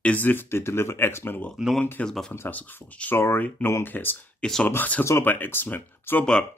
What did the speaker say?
Is if they deliver X-Men well. No one cares about Fantastic Four. Sorry, no one cares. It's all about X-Men. It's all about